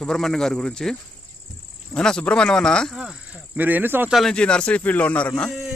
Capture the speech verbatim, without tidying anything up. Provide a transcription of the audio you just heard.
సుబ్రహ్మణ్యం గారి గురించి. అన్న సుబ్రహ్మణ్యం అన్న, మీరు ఎన్ని సంవత్సరాల నుంచి నర్సరీ ఫీల్డ్లో ఉన్నారన్న?